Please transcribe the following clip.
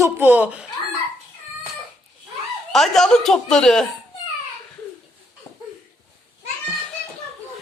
Topu. Haydi alın topları.